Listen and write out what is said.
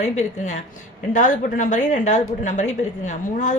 பெருக்குங்க. ரெண்டாவது போட்ட நம்பரையும் ரெண்டாவது போட்ட நம்பரையும் பெருக்குங்க. மூணாவது.